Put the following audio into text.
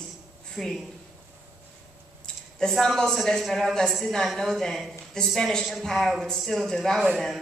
Free. The Zambos of Esmeraldas did not know then the Spanish Empire would still devour them.